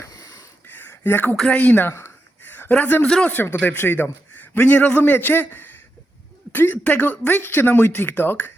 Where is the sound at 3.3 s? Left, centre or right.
Left.